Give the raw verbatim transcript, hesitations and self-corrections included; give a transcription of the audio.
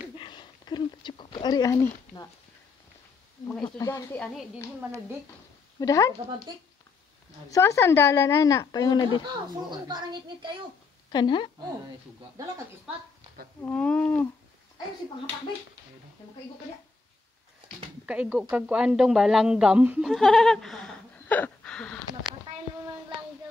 Karon pa jud ko kaari ani. Na. Mga estudyante ani dinhi managdik. Mudahan? Pagkabagtik. So asa ang dalan ana? Paingon na di. Ah, sulong ka nangitngit kayo. Kanha? Oh. Dala kag ispat. Oh. Ayo si panghapak be. Kay makaigo ka diya. Kaigo kag kuandong balanggam. Mapatay mo ng langgam.